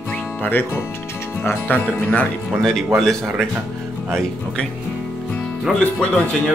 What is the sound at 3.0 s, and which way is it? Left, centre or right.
Speech, centre.